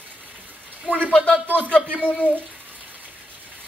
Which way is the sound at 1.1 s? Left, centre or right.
Left.